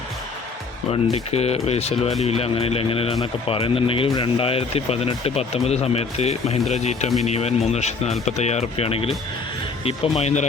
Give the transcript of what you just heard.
വണ്ടിക്ക് resale value ഇല്ല, അങ്ങനെയില്ല, അങ്ങനെയില്ല എന്നൊക്കെ പറയുന്നുണ്ടെങ്കിലും 2018-19 സമയത്ത് മഹീന്ദ്ര ജീറ്റോ മിനി വാൻ 3,45,000 റുപ്യ ആണെങ്കിൽ ഇപ്പം മഹീന്ദ്ര